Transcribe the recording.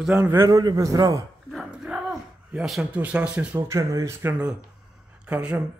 Dan, Veroljube, zdravo. Zdravo, zdravo. Ja sam tu sasvim slučajno, iskreno kažem.